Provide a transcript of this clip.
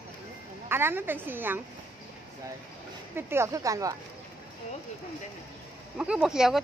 อันนั้นมันเป็นสีหยัง เป็นเตือกคือกันบ่ เออ คือกันเด้ มันคือบ่เขียวคือ